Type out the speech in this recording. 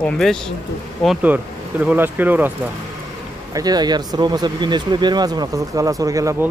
15 14. Telefonlashib kelaverasizlar. Aka, agar sir bo'lmasa, bugun necha pulga bermaysiz buni? Qiziqqanlar, so'raganlar bo'ldi.